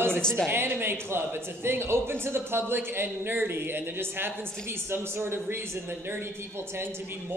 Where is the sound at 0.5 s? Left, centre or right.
Right.